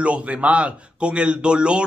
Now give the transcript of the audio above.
Los demás, con el dolor.